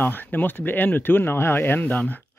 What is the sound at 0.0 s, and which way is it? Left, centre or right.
Speech, left.